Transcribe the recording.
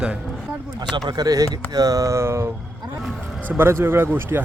आहे. अशा प्रकारे हे असे बऱ्याच वेगळ्या गोष्टी आहेत.